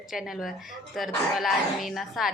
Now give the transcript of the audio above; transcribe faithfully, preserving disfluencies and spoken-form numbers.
चॅनलवर. तर तुम्हाला आज मी ना साधी.